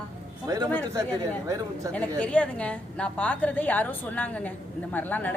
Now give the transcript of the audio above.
Vairamuthu sir தெரியாது. Vairamuthu sir எனக்கு தெரியாதுங்க. நான் பாக்குறதே யாரோ சொன்னாங்கங்க, இந்த மாதிரிலாம்.